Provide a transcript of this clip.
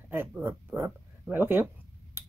I'm like, okay.